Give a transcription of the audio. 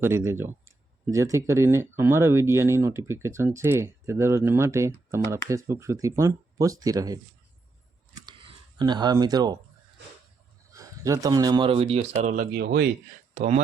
કરી દેજો, જેથી કરીને અમારા વિડીયોની નોટિફિકેશન છે તે દરરોજને માટે તમારા ફેસબુક સુધી પણ પહોંચતી રહે. અને હા મિત્રો, જો તમને અમારો વિડીયો સારો લાગ્યો હોય તો અમારા